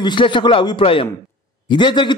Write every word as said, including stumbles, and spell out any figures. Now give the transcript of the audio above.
విశ్లేషకుల అభిప్రాయం. ఇదే జరిగితే.